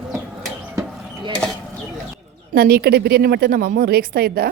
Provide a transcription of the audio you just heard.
ನಾನು ಈ ಕಡೆ ಬಿರಿಯಾನಿ ಮಾಡ್ತಾ ನಮ್ಮ ಅಮ್ಮ ರೇಗಿಸ್ತಾ ಇದ್ದ.